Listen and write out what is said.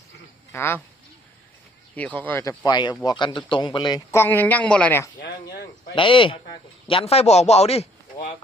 เอา พี่เขาก็จะปล่อยบวกกันตรงๆไปเลยกล้องยังบ่ละเนี่ย ยัง ได้ ยันไฟบอกบ่เอาดิ ว่า